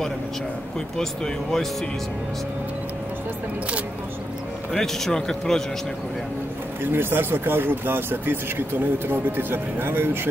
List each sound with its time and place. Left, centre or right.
0.9 s speech: centre
4.7 s speech: centre
6.8 s speech: right